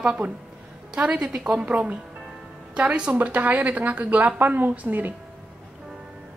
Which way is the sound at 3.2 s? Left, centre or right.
Right.